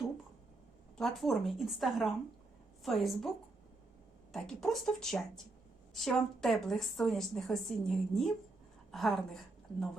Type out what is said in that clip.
Платформі Instagram, Facebook, так і просто в чаті. Ще вам теплих сонячних осінніх днів, гарних новин.